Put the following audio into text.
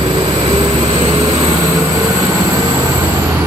(no speech)